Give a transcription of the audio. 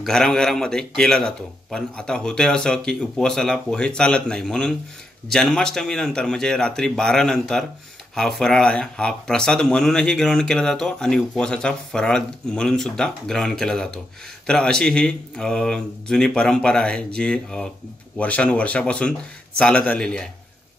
घराघरामध्ये केला जातो. पण आता होतंय असं की उपवासाला पोहे चालत नाही, म्हणून जन्माष्टमीनंतर म्हणजे रात्री 12 नंतर हा फराळ आहे हा प्रसाद म्हणूनही ग्रहण केला जातो आणि उपवासाचा फराळ म्हणून सुद्धा ग्रहण केला जातो. तर अशी ही जुनी परंपरा आहे जी वर्षानुवर्षापासून चालत आलेली आहे.